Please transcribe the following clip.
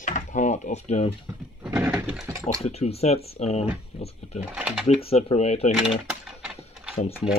Part of the two sets. Also got the brick separator here, some small.